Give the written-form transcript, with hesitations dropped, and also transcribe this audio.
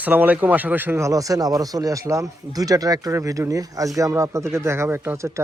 আসসালামু আলাইকুম, আশা করি সবাই ভালো আছেন। আবারও চলে আসলাম দুইটা ট্র্যাক্টরের ভিডিও নিয়ে। আজকে আমরা আপনাদেরকে দেখাবো, একটা হচ্ছে।